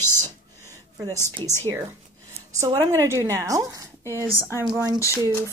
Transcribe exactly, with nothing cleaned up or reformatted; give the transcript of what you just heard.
For this piece here. So what I'm going to do now is I'm going to